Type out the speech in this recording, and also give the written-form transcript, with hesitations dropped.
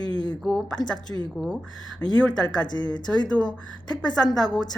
주의고 반짝주의고 2월 달까지 저희도 택배 싼다고.